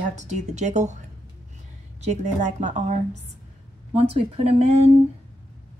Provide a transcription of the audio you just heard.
Have to do the jiggle, jiggly like my arms. Once we put them in,